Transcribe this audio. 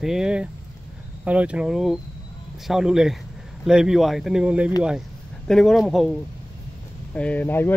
တယ်အဲ့တော့ကျွန်တော်တို့ရှောက်လို့လဲပြီးသွားပြီတနေ့ကုန်လဲပြီးသွားပြီတနေ့ကုန်တော့မဟုတ်ဘူး။အဲနိုင်ဝက်။